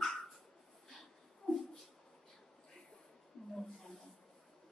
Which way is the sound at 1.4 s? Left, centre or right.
Centre.